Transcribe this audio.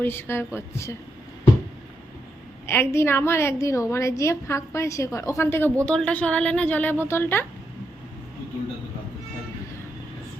পরিষ্কার করছে। একদিন আমার, একদিন ও, মানে যে ফাঁক পায় সে করে। ওখান থেকে বোতলটা সরালে না, জলের বোতলটা? বোতলটা তো হাতে থাকবে।